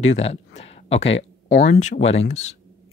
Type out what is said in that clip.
Do that. Okay, orange weddings.